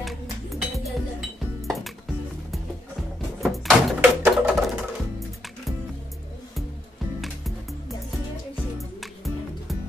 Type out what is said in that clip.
Down here and here.